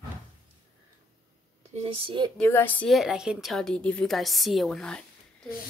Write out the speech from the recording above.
Do you see it? Do you guys see it? I can't tell if you guys see it or not.